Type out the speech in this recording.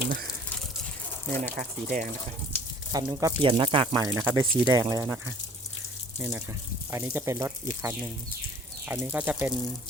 นี่นะคะ สีแดงนะคะ คันนู้นก็เปลี่ยนหน้ากากใหม่นะคะเป็นสีแดงแล้วนะคะ นี่นะคะ อันนี้จะเป็นรถอีกคันหนึ่ง อันนี้ก็จะเป็น